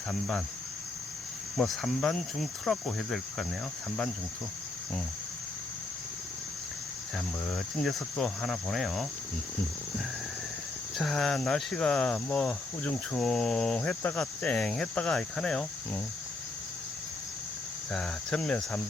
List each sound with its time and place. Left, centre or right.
0.1 s speech: centre
1.5 s cricket: centre
7.5 s cricket: centre
8.2 s speech: centre
10.9 s speech: centre
13.7 s cricket: left
14.2 s speech: centre
17.9 s speech: centre